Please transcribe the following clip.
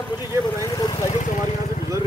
मुझे ये बताएंगे, मोटरसाइकिल सवार यहाँ से गुजर।